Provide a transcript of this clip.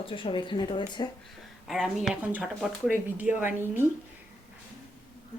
সব এখানে রয়েছে। আর আমি এখন ঝটাপট করে ভিডিও বানিয়ে নিই।